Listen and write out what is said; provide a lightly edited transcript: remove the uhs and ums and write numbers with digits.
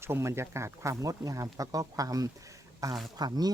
ชมบรรยากาศความงดงาม แล้วก็ความ เงียบ